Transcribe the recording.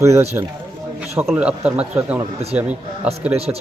শহীদ হয়েছেন, সকলের আত্মার মাগফিরাত কামনা করতেছি আমি আজকের এই।